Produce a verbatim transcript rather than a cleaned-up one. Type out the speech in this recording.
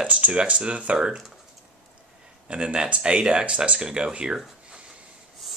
That's two x to the third. And then that's eight x, that's going to go here.